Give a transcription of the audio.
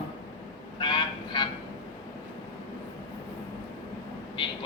ครับ ครับ วิ่งบ